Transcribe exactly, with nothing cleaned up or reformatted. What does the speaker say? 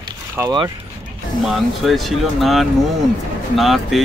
খাবার। মাংসে ছিল না নুন না তেল।